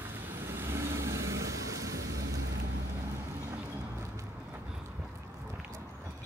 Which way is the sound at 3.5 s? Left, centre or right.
Right.